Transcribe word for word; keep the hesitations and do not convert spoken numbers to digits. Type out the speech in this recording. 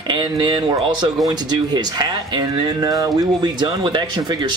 And then we're also going to do his hat, and then uh, we will be done with action figure.